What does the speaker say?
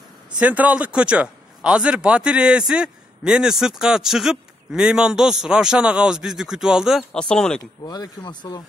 Централдык көчө. Азыр батир ээси мени сыртка чыгып, меймандос Равшан агабыз бизди күтүп алды. Ассалому алейкум. Алейкум ассалам.